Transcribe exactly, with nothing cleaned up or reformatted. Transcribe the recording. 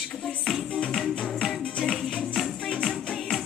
बरसे बूंदन बूंदन चढ़ी है चंपई चंपई।